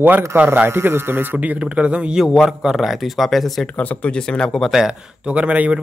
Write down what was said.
Work कर रहा है, ठीक है दोस्तों। मैं इसको डीएक्टिवेट कर देता हूँ, ये वर्क कर रहा है। तो इसको आप ऐसे सेट कर सकते हो जैसे मैंने आपको बताया। तो अगर मेरा ये वीडियो